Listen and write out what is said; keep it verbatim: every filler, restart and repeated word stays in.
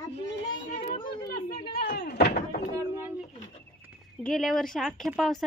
गेल्या वर्षी अख्ख्या पावसात.